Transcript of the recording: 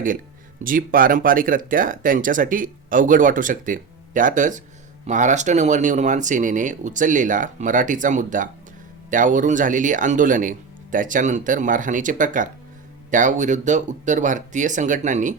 लागेल, जी पारंपरिकरित्या त्यांच्यासाठी अवघड वाटू शकते. त्यातच महाराष्ट्र नवनिर्माण सेनेने उचललेला मराठीचा मुद्दा, त्यावरून झालेली आंदोलने, त्याच्यानंतर मारहाणीचे प्रकार, त्याविरुद्ध उत्तर भारतीय संघटनांनी.